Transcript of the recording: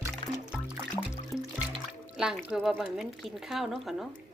ล้างเพื่อว่าบ่ให้มันกลิ่นคาวเนาะค่ะเนาะ